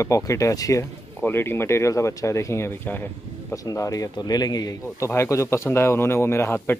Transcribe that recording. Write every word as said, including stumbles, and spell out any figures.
Pocket है, अच्छी है, क्वालिटी मटेरियल सब अच्छा है। देखेंगे अभी क्या है, पसंद आ रही है तो ले लेंगे यही। तो भाई को जो पसंद आया उन्होंने वो मेरे हाथ पे।